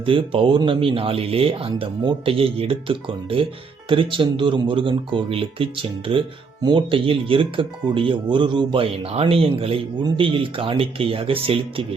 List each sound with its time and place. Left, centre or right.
0.0 s speech: right